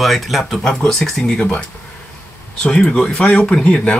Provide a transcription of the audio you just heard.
laptop. I've got 16 gigabyte. So here we go. If I open here now,